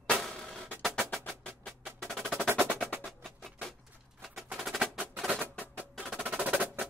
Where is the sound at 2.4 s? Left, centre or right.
Right.